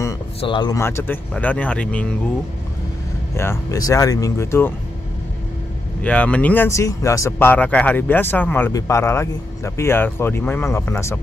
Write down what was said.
Selalu macet ya, padahal ini hari Minggu ya. Biasanya hari Minggu itu ya mendingan sih, nggak separah kayak hari biasa, malah lebih parah lagi. Tapi ya kalau di memang nggak pernah.